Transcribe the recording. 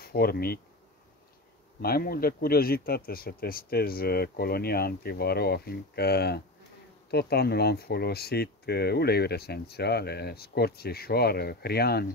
Formic. Mai mult de curiozitate să testez colonia antivarroa, fiindcă tot anul am folosit uleiuri esențiale, scorțișoară, hrian.